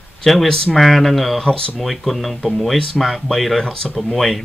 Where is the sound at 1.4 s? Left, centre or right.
Left.